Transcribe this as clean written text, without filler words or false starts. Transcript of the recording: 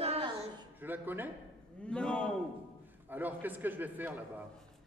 Je la connais? Non. Alors, qu'est-ce que je vais faire là-bas?